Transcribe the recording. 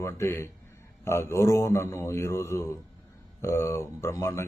ఆ గౌరవం నన్ను ఈరోజు బ్రహ్మాండంగా.